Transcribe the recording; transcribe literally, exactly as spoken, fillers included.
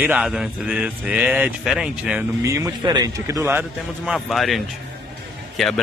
Irado, né? Isso é diferente, né? No mínimo diferente. Aqui do lado temos uma Variant, que é a